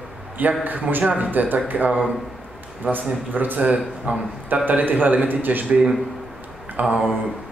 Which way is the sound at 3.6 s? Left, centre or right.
Right.